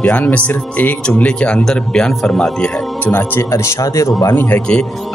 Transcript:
बयान में सिर्फ एक जुमले के अंदर बयान फरमा दिया है। चुनाचे इरशाद रुबानी है कि।